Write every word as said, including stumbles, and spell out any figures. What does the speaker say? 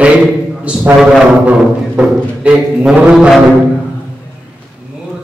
ಪ್ರಿನ್ಸಿಪಾಲ್ರ ಒಂದು ಮೂರು ತಾಲೂಕಿನ.